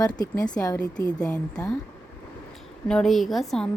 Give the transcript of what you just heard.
Thickness ಯಾವ ರೀತಿ ಇದೆ ಅಂತ ನೋಡಿ. ಈಗ ಸಾಂಬಾರು.